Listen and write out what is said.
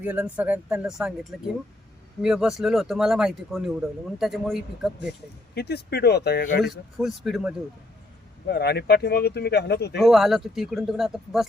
गेलं आणि सगळ्यांना त्यांना सांगितलं की मी बसलेलो होतो, मला माहिती कोणी उडवलं, म्हणून त्याच्यामुळे ही पिकअप भेटली. किती स्पीड होता या गाडीचा? फुल स्पीडमध्ये होते. बरं, आणि पाठीमागे तुम्ही काय हलत होते? हो, आलं होतं तिकडून तिकडून आता बस.